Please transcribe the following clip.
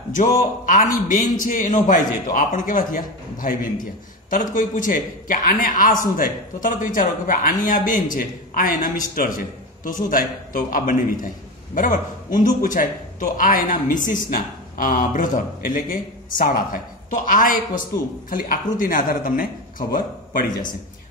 જો આની બેન છે, એનો ભાઈ છે, તો આ પણ કેવા થયા? ભાઈ બેન થયા. તરત કોઈ પૂછે કે આને આ શું થાય, તો તરત વિચારો કે ભાઈ, આની આ બેન છે, આ એના મિસ્ટર છે, તો શું થાય? તો આ બંને થાય, બરાબર? ઊંધું પૂછાય તો આ એના મિસિસના બ્રધર એટલે કે સાળા થાય. તો આ એક વસ્તુ ખાલી આકૃતિના આધારે તમને ખબર પડી જશે.